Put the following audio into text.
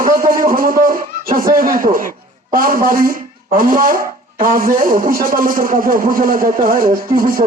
সরকার দলীয় ক্ষমতার শেষ হয়ে যেত তার বাড়ি। আমরা কাজে অফিস আদালতের কাজে উপজেলা যেতে হয়, রেজিস্ট্রি অফিসে।